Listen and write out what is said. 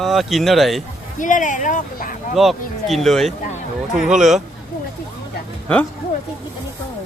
ກິນแนวใด กินแล้วแหละ ลอกปาก ลอกกินเลย จ้ะ โอ้ ถุงเท่าเหรอ ถุงละ 40 จ้ะ ฮะ ถุงละ 40 อันนี้ก็